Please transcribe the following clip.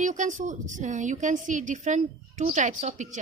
You can see different two types of picture.